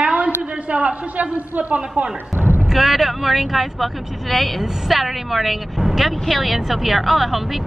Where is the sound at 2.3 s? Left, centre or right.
Right.